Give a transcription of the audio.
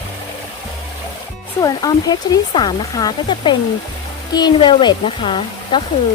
ส่วนออมเพชรชนิดที่3นะคะ ก็จะเป็น Green Velvet นะคะ ก็คือ